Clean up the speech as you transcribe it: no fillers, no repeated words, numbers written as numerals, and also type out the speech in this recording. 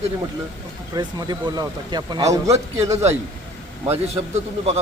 कधी म्हटलं? प्रेसमध्ये बोलला होता की आपण अवगत केलं जाईल. माझे शब्द तुम्ही बघा.